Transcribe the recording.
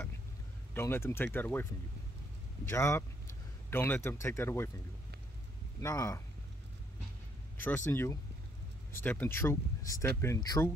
Don't let them take that away from you. Job, don't let them take that away from you. Nah. Trust in you. Step in true.